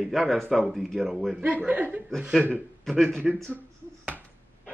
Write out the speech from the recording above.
Y'all gotta stop with these ghetto weddings, bro. Let's get to.